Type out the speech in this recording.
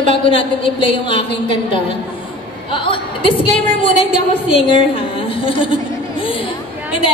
Bago natin i-play yung aking kanta. Oh, disclaimer muna, hindi ako singer ha. Hindi.